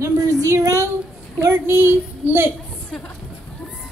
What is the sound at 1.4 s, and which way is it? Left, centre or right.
A woman's voice, right.